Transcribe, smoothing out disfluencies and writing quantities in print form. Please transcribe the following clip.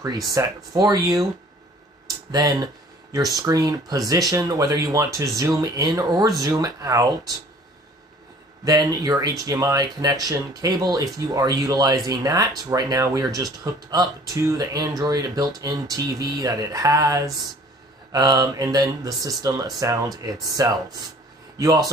Preset for you. Then your screen position, whether you want to zoom in or zoom out. Then your HDMI connection cable, if you are utilizing that. Right now we are just hooked up to the Android built-in TV that it has. And then the system sound itself. You also